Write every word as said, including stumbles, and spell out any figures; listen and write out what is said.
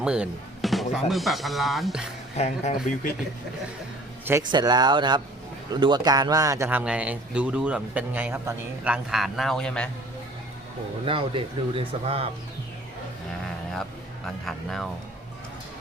หมื่น สามหมื่นแปดพันล้าน แพงแพงบิวควิกอีก เช็คเสร็จแล้วนะครับ ดูอาการว่าจะทำไง ดูดูหน่อยมันเป็นไงครับตอนนี้รางถ่านเน่าใช่ไหม โอ้เน่าเด็กดูในสภาพ อ่านะครับรางถ่านเน่า